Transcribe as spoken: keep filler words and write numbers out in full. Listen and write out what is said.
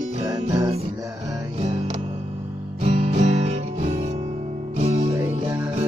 Ka nasilayan. Kailan.